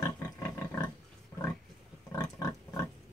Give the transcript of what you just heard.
(no speech)